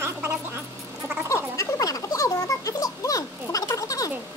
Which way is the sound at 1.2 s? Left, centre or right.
Left.